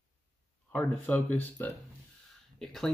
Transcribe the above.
Hard to focus, but it cleans.